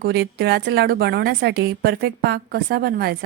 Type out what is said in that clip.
कुरकुरीत तिळाचे लाडू बनवण्यासाठी परफेक्ट पाक कसा बनवायचा?